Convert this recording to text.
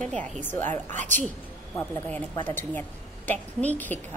আহিছোঁ আৰু আজি মই আপোনালোকক এনেকুৱা এটা ধুনীয়া টেকনিক শিকাম।